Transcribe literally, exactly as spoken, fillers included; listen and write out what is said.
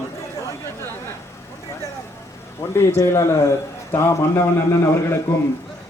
ஒன்றிய செயலாளர் தா மன்னவன் அண்ணன் அவர்களுக்கும்.